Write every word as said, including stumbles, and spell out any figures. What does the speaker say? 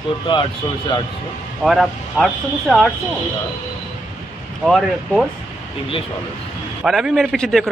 Score था आठ सौ में से आठ सौ। और आप आठ सौ में से आठ सौ? जी हाँ। और course? English honours. और अभी मेरे पीछे देख।